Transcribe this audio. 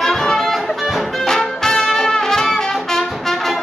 (no speech)